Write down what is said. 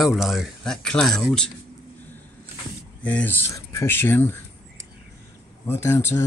Low. That cloud is pushing right down to